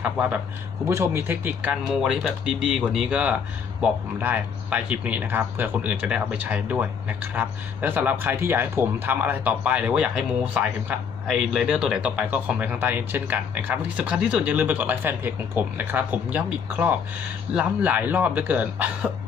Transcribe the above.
ครับว่าแบบคุณผู้ชมมีเทคนิคการโมอะไรที่แบบดีๆกว่านี้ก็บอกผมได้ใต้คลิปนี้นะครับเพื่อคนอื่นจะได้เอาไปใช้ด้วยนะครับและสำหรับใครที่อยากให้ผมทำอะไรต่อไปหรือว่าอยากให้โมสายเข็มขัดไอ้ไรเดอร์ตัวไหนต่อไปก็คอมเมนต์ข้างใต้นี้เช่นกันนะครับที่สำคัญที่สุดอย่าลืมไปกดไลค์แฟนเพจของผมนะครับผมย้ำอีกรอบล้ำหลายรอบเหลือเกิน